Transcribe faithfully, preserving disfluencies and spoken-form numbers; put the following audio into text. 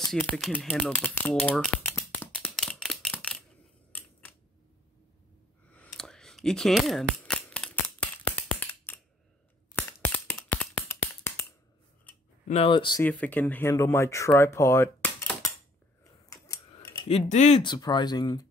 See if it can handle the floor. It can. Now let's see if it can handle my tripod. It did, surprising.